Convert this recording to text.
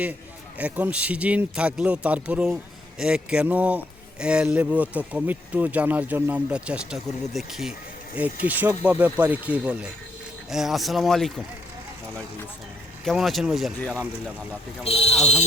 এখন সিজন থাকলেও তারপরেও কেন লেবু এত কম, একটু জানার জন্য আমরা চেষ্টা করব, দেখি কৃষক বা ব্যাপারী কি বলে। আসসালামু আলাইকুম। ওয়ালাইকুম আসসালাম। কেমন আছেন ভাইজান? জি, আলহামদুলিল্লাহ ভালো। আপনি কেমন আছেন? আলহামদুলিল্লাহ।